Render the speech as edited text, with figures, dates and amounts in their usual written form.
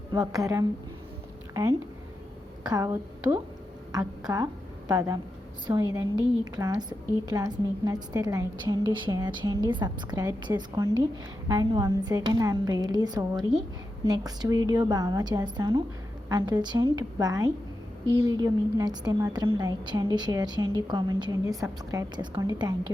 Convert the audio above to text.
వకరం and కావత్తు అక్క పదం. So ఇదండి ఈ క్లాస్. ఈ క్లాస్ మీకు నచ్చితే లైక్ చేయండి, షేర్ చేయండి, సబ్స్క్రైబ్ చేసుకోండి. And once again I'm really sorry. Next video బాగా చేస్తాను. Until then bye. ఈ వీడియో మీకు నచ్చితే మాత్రం లైక్ చేయండి, షేర్ చేయండి, కామెంట్ చేయండి, సబ్స్క్రైబ్ చేసుకోండి. Thank you.